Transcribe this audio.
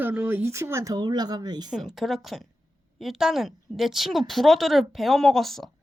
2층만 더 올라가면 있어. 그렇군. 일단은 내 친구 브로드를 베어 먹었어.